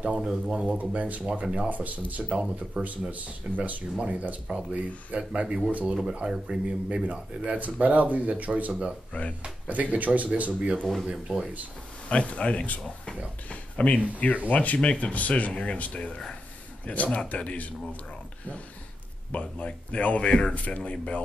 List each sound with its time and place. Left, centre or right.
0.0 s speech: centre
0.7 s speech: right
1.7 s speech: right
2.2 s speech: centre
3.1 s speech: right
5.7 s speech: right
6.2 s speech: centre; by 10.8 s right
11.1 s speech: centre
12.1 s a man's voice: left
19.3 s a man's voice: left